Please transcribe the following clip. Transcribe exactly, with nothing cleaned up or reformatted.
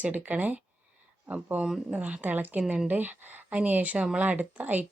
എടുക്കണേ. അപ്പം തിളയ്ക്കുന്നുണ്ട്. അതിന് ശേഷം നമ്മൾ അടുത്ത.